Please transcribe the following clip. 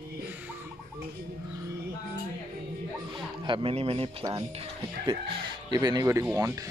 Have many, many plant. If anybody want,